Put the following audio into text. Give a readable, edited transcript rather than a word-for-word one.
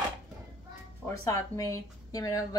और साथ में ये मेरा।